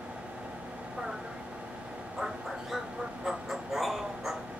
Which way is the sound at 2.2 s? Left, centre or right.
Centre.